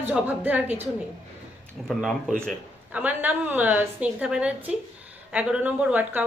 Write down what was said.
জবাব দেওয়ার কিছু নেই। আপনার নাম, পরিচয়? আমার নাম স্নিগ্ধা ব্যানার্জি, 11 নম্বর ওয়ার্ড।